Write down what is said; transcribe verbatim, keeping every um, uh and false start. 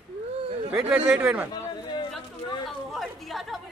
Wait wait wait wait ma'am. जब तुम लोग अवार्ड दिया था।